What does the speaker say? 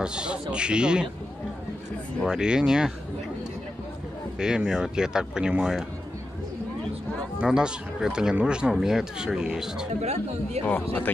Чаи, варенье и мед, я так понимаю. Но у нас это не нужно, у меня это все есть. О, а.